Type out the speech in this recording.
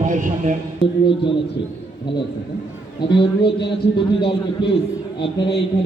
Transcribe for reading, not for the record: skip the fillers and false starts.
ভাইয়ের সামনে। অনুরোধ জানাচ্ছি, ভালো আছেন না? আমি অনুরোধ জানাচ্ছি দুটি দলকে, প্লিজ আপনারা এখানে।